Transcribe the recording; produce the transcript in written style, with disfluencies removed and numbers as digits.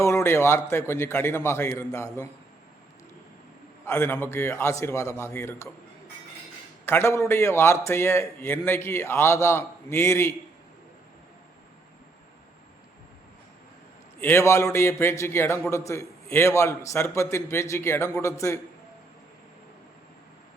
கடவுளுடைய வார்த்தை கொஞ்சம் கடினமாக இருந்தாலும் அது நமக்கு ஆசீர்வாதமாக இருக்கும். கடவுளுடைய வார்த்தையை என்னைக்கு ஆதாம் மீறி ஏவாளுடைய பேச்சுக்கு இடம் கொடுத்து, ஏவாள் சர்ப்பத்தின் பேச்சுக்கு இடம் கொடுத்து.